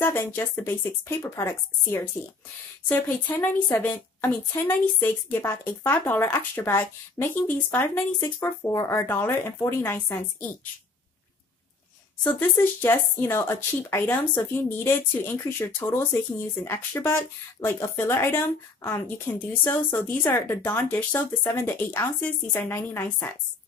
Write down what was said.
Just the Basics Paper Products CRT. So you pay $10.97, I mean $10.96, get back a $5 extra back, making these $5.96 for 4 or $1.49 each. So this is just, you know, a cheap item. So if you needed to increase your total so you can use an extra buck, like a filler item, you can do so. So these are the Dawn dish soap, the 7 to 8 ounces. These are 99 cents.